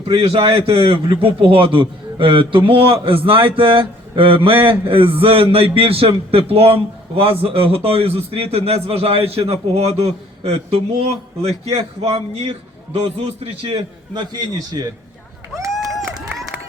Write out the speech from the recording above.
Приїжджаєте в будь-яку погоду. Тому знайте, ми з найбільшим теплом вас готові зустріти, незважаючи на погоду. Тому легких вам ніг, до зустрічі на фініші.